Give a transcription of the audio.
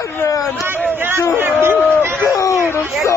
Man! Dude, I'm so